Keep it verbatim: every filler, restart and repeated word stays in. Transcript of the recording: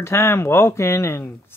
Time walking and